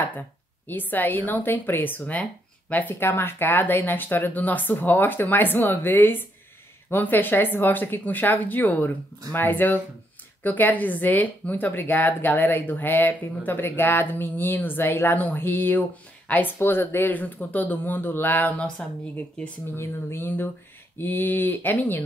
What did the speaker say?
Isso aí não tem preço, né? Vai ficar marcado aí na história do nosso hostel mais uma vez. Vamos fechar esse hostel aqui com chave de ouro. Mas o que eu quero dizer, muito obrigado, galera aí do rap. Muito obrigado, meninos aí lá no Rio. A esposa dele junto com todo mundo lá, a nossa amiga aqui, esse menino lindo. E é menino.